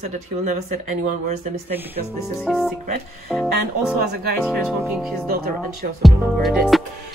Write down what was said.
Said that he will never say anyone where is the mistake because this is his secret. And also as a guide here is working his daughter, and she also don't know where it is.